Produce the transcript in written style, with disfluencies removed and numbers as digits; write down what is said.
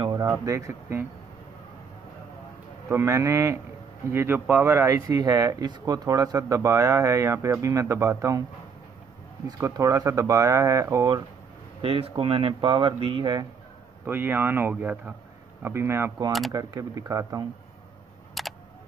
और आप देख सकते हैं। तो मैंने ये जो पावर आईसी है इसको थोड़ा सा दबाया है, यहाँ पे अभी मैं दबाता हूँ, इसको थोड़ा सा दबाया है और फिर इसको मैंने पावर दी है तो ये ऑन हो गया था। अभी मैं आपको ऑन करके भी दिखाता हूँ।